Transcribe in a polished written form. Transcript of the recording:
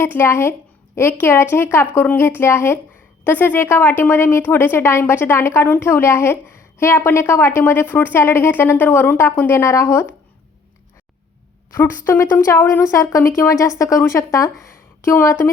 घेतले आहेत. एक केळाचेही काप करून घेतले आहेत. तसेच एका वाटीमध्ये मी थोडेसे डाळिंबाचे दाणे काढून ठेवले आहेत. हे आपण एका वाटीमध्ये फ्रूट सॅलड घेतल्यानंतर वरून टाकून देणार आहोत. फ्रूट्स तुम्ही तुमच्या आवडीनुसार कमी किंवा जास्त करू शकता किंवा तुम्ही.